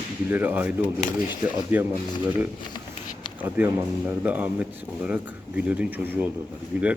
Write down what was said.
Güler'e aile oluyor ve işte Adıyamanlılar da Ahmet olarak Güler'in çocuğu oluyorlar. Güler.